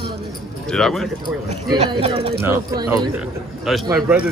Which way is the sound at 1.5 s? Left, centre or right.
Right.